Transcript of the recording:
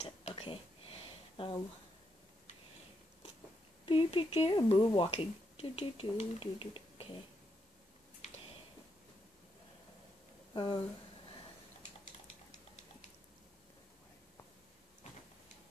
Okay. Moonwalking. Do, do, do, do, do. Okay.